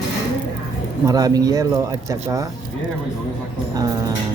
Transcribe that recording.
Maraming yelo at saka